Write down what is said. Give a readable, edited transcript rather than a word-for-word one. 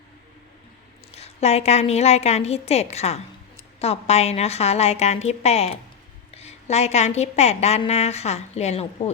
รายการนี้รายการที่7ค่ะ ต่อไปนะคะ รายการที่8รายการที่8ด้านหน้าค่ะ เหรียญหลวงปู่